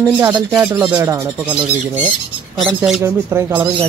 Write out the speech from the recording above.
അഡൽട്ടായിട്ടുള്ള ബേഡാണ് ഇപ്പോൾ കണ്ടുകൊണ്ടിരിക്കുന്നത്. അഡൽട്ടായി കഴിയുമ്പോൾ ഇത്രയും കളറും.